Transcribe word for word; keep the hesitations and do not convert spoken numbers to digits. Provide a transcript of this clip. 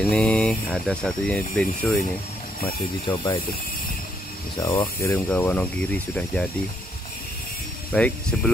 Ini ada satu unit benso ini, Mas uji coba itu. Insya Allah kirim ke Wonogiri sudah jadi. Baik, sebelum